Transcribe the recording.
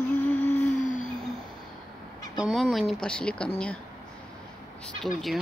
По-моему, они пошли ко мне в студию.